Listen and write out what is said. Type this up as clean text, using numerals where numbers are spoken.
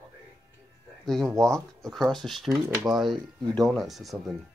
They can walk across the street or buy you donuts or something.